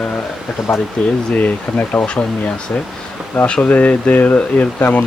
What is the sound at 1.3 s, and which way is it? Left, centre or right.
Speech, left.